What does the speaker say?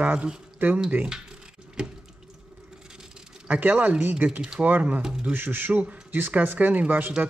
Também. Aquela liga que forma do chuchu, descascando embaixo da